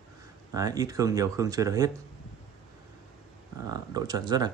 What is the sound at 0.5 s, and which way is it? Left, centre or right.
Speech, centre.